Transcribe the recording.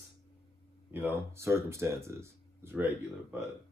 You know, circumstances. It's regular, but.